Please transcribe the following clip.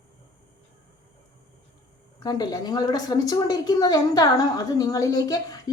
കണ്ടില്ല, നിങ്ങളിവിടെ ശ്രമിച്ചുകൊണ്ടിരിക്കുന്നത് എന്താണോ അത് നിങ്ങളിലേക്ക്.